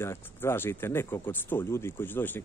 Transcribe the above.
Da tražite nekog od 100 ljudi koji će doći.